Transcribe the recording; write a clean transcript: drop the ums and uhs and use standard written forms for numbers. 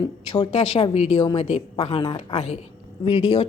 छोट्याशा व्हिडिओमध्ये पाहणार आहे. व्हिडिओ.